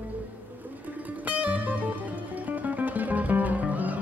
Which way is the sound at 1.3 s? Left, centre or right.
Right.